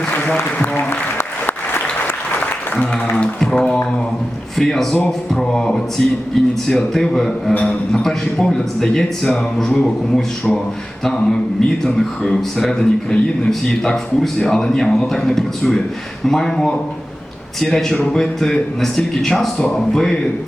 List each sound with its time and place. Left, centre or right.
0.9 s applause: left
3.2 s music: left
4.5 s a man's voice: centre